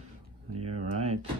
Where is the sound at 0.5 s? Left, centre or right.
Right.